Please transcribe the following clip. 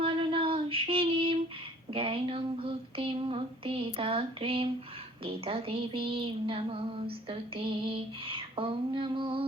মলনাশিনীं জ্ঞানং ভুক্তিं মুক্তিদাত্রীं গীতাদেবীं নমস্তুতে। ॐ নমো।